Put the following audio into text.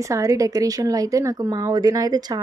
ఈసారి డెకరేషన్లో అయితే నాకు మా వదిన అయితే చాలా.